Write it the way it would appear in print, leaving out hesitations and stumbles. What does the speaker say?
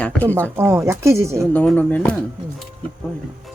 좀 막, 약해지지. 이거 넣어놓으면은 이뻐요.